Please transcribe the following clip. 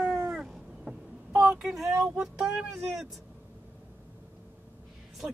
Fucking hell, what time is it? It's like